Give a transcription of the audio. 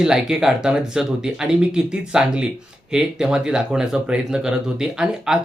लायकी काढताना दिसत होती आणि मी किती चांगली हे तेव्हा ती दाखवण्याचा प्रयत्न करत होती. आणि आज.